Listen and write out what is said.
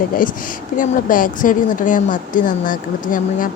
Guys. പിന്നെ നമ്മൾ back സൈഡിൽ നിന്നിട്ടാണ് ഞാൻ മത്തി നന്നാക്കുന്നത്. ഞാൻ.